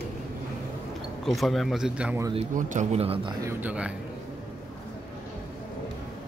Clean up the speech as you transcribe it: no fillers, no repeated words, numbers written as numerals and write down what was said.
कुफा में मस्जिद जहाँ मौला अली को चाकू लगा था, ये वो जगह है।